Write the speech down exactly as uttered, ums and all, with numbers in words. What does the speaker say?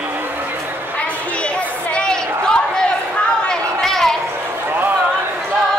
And he has slain God knows how many men.